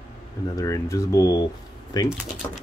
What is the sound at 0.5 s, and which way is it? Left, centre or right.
Speech, centre.